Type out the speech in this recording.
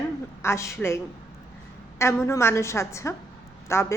আসলেই এমনও মানুষ আছে। তবে।